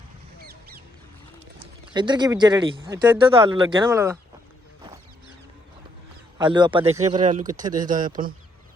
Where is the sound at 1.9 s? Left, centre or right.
Centre.